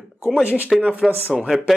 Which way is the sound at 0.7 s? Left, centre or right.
Centre.